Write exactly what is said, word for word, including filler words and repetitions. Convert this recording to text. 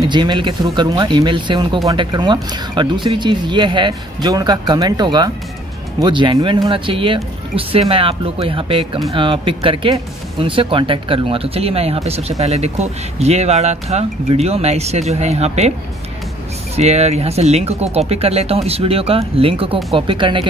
Gmail के through करूँगा, email से उनको कांटेक्ट करूँगा। और दूसरी चीज़ ये है, जो उनका कमेंट होगा वो जेन्युइन होना चाहिए, उससे मैं आप लोग को यहाँ पे पिक करके उनसे कांटेक्ट कर लूँगा। तो चलिए मैं यहाँ पे सबसे पहले देखो ये वाला था वीडियो, मैं इससे जो है यहाँ पे शेयर, यहाँ से लिंक को कॉपी कर लेता हूँ। इस वीडियो का लिंक को कॉपी करने के।